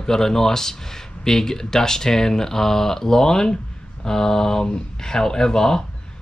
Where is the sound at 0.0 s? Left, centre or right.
Centre.